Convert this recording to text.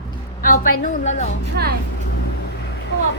เอาไปนู่นแล้วเหรอ ใช่ เพราะว่า